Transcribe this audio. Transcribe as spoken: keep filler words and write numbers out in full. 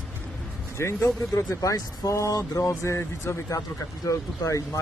Dzień dobry, drodzy Państwo, drodzy widzowie Teatru Capitol, tutaj.